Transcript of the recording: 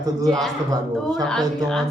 এত দূর আসতে পারবো, সবটাই তোমার।